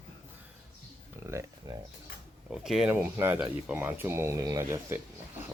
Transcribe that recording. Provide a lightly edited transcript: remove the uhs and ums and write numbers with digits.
นั่นแหละนะ โอเคนะผมน่าจะอีกประมาณชั่วโมงหนึ่งน่าจะเสร็จนะครับ